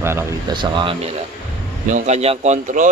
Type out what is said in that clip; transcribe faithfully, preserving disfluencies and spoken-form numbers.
Para kita sa camera. Yung kanyang control.